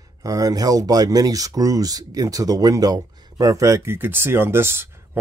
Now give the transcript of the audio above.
and held by many screws into the window. Matter of fact, you could see on this